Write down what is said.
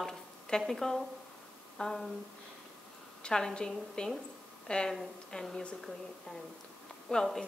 Of technical, challenging things, and musically, and well, in